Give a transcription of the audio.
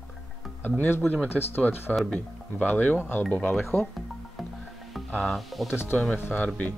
A dnes budeme testovať farby Vallejo alebo Vallejo a otestujeme farby.